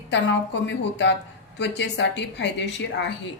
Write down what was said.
तणाव कमी होतात, त्वचेसाठी फायदेशीर आहे.